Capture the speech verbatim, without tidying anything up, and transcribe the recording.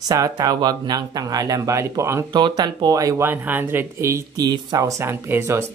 Sa Tawag ng Tanghalan. Bali po, ang total po ay one hundred eighty thousand pesos.